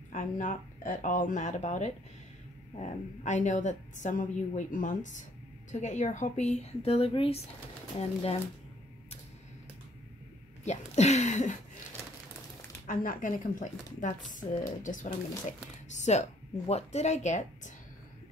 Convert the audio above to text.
I'm not at all mad about it. I know that some of you wait months to get your Hobbii deliveries, and yeah, I'm not gonna complain. That's just what I'm gonna say. So, what did I get?